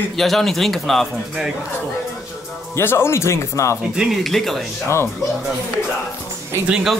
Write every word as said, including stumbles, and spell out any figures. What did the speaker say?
Jij zou niet drinken vanavond. Nee, ik ben gestopt. Jij zou ook niet drinken vanavond? Ik drink niet, ik lik alleen. Oh. Ik drink ook.